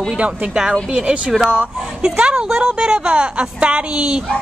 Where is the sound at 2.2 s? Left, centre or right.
Centre.